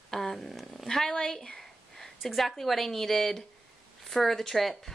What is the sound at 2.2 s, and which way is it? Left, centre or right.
Speech, centre.